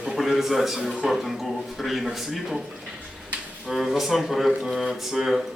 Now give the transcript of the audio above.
Популяризацію хортингу в країнах світу. Насамперед, це